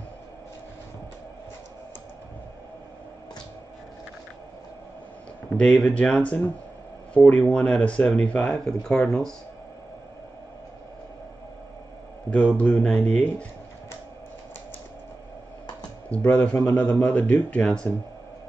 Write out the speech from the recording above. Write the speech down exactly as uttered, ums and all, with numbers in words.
David Johnson, forty-one out of seventy-five for the Cardinals. Go Blue ninety-eight. His brother from another mother, Duke Johnson.